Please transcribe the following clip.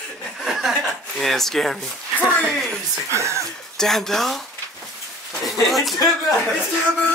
Yeah, scare me. Freeze! Dan Bell? It's Dan Bell! It's Dan Bell!